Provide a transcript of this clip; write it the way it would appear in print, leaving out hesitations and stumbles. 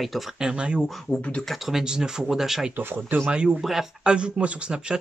Ils t'offrent un maillot. Au bout de 99 € d'achat, ils t'offrent deux maillots. Bref, ajoute-moi sur Snapchat.